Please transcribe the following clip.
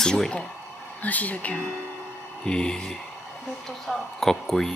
すごいね。なしじゃけん。へえ。これとさ。かっこいい。